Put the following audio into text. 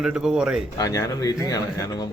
കണ്ടിട്ട് ഇപ്പൊ കുറേ. ആ, ഞാനും വെയിറ്റിംഗ് ആണ്. ഞാനും.